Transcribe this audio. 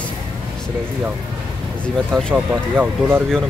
ስለዚህ ያው እዚህ መታችሁ አባቴ ያው ዶላር ቢሆንም።